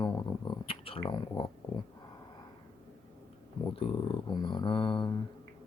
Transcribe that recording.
경우도 뭐 잘 나온 것 같고, 모드 보면은.